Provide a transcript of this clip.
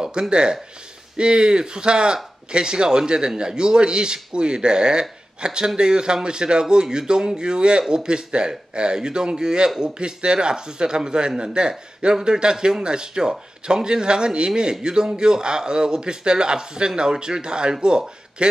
근데 이 수사 개시가 언제 됐냐? 6월 29일에 화천대유 사무실하고 유동규의 오피스텔, 유동규의 오피스텔을 압수수색하면서 했는데 여러분들 다 기억나시죠? 정진상은 이미 유동규 오피스텔로 압수수색 나올 줄 다 알고.